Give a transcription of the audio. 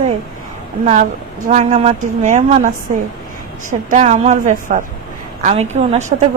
না রাঙামাটির মেহমান আছে, সেটা আমার ব্যাপার। আমি কি ওনার সাথে?